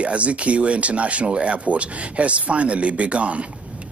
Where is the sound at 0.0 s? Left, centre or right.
Right.